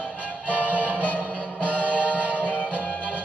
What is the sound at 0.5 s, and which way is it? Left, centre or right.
Music, right.